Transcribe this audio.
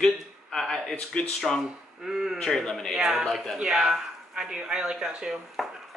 It's good, strong cherry lemonade. Yeah. I would like that. Yeah, I do. I like that too.